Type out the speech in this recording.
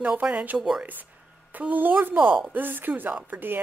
No financial worries. From the Lord's Mall, this is Kuzon for DN